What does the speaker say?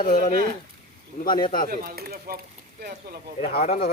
পানি, কোনো পানি এটা আছে, এটা হাওয়া টানা।